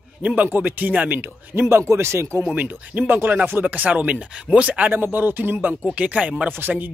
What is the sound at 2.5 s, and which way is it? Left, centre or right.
Speech, right.